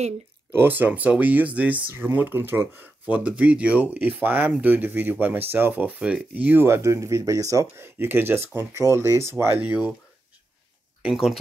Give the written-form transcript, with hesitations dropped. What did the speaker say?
Awesome. So we use this remote control for the video. If I am doing the video by myself, or if you are doing the video by yourself, you can just control this while you in control.